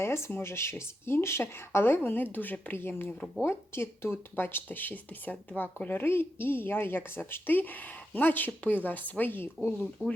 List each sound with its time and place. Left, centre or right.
0.0 s speech: left
3.1 s speech: centre
3.4 s speech: left